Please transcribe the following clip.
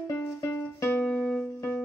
(no speech)